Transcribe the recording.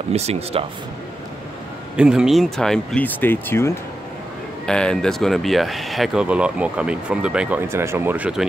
Missing stuff. In the meantime, please stay tuned, and there's going to be a heck of a lot more coming from the Bangkok International Motorshow